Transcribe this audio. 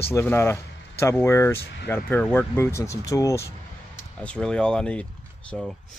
Just living out of Tupperwares. Got a pair of work boots and some tools. That's really all I need. So.